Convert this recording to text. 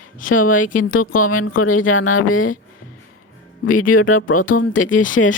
সবাই কিন্তু কমেন্ট করে জানাবে। ভিডিওটা প্রথম থেকে শেষ।